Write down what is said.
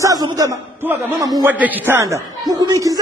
Saaza omugamba tubaga mama muwadde ekitanda, mugumiikirize.